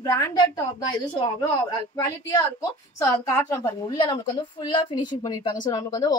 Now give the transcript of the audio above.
Branded top தான் இது. So அவ்வளோ குவாலிட்டியா இருக்கும். ஸோ அது காட்டுறோம் பாருங்க. உள்ள நமக்கு வந்து ஃபுல்லா ஃபினிஷிங் பண்ணிருப்பாங்க. ஸோ நமக்கு வந்து.